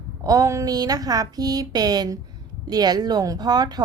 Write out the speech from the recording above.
องค์นี้นะคะพี่เป็นเหรียญหลวงพ่อท